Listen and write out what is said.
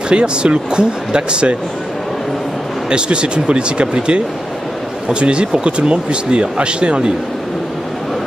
Écrire, c'est le coût d'accès. Est-ce que c'est une politique appliquée en Tunisie pour que tout le monde puisse lire, acheter un livre?